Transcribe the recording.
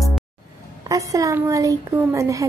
Assalamu alaikum and